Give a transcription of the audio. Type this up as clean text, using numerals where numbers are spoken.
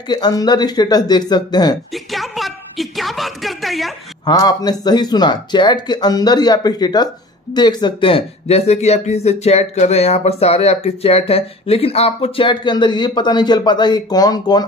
के अंदर स्टेटस देख सकते हैं। ये क्या बात करता है यार। हाँ, आपने सही सुना, चैट के अंदर ही आप स्टेटस देख सकते हैं। जैसे कि आप किसी से चैट कर रहे हैं, यहाँ पर सारे आपके चैट हैं, लेकिन आपको चैट के अंदर ये पता नहीं चल पाता कि कौन कौन